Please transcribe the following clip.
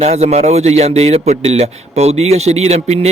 ജനാസ മറവ് ചെയ്യാൻ ധൈര്യപ്പെട്ടില്ല. ഭൗതിക ശരീരം പിന്നെ